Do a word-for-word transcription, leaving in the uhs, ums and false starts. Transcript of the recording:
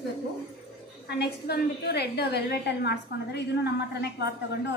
ಬೇಕು. ನೆಕ್ಸ್ಟ್ ಬಂದ್ಬಿಟ್ಟು ರೆಡ್ ವೆಲ್ವೆಟಲ್ಲಿ ಮಾಡಿಸ್ಕೊಂಡಿದ್ದಾರೆ. ಇದನ್ನು ನಮ್ಮ ಹತ್ರನೇ ಕ್ಲಾತ್ ತಗೊಂಡು.